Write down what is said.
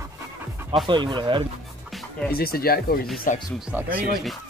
I thought you would have heard of it. Yeah. Is this a joke or is this like a serious?